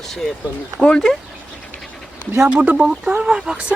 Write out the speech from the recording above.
Şey yapalım. Goldie? Ya burada balıklar var baksana.